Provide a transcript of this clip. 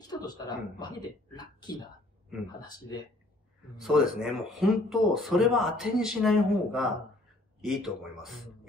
来たとしたら、まあ、はっきり言ってラッキーな話で。そうですね。もう本当、それは当てにしない方がいいと思います。